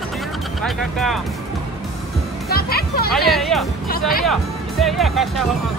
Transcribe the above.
Vai, Cacá. Qualquer coisa. Aí, aí, ó. Isso aí, ó. Isso aí, ó. Cachorro.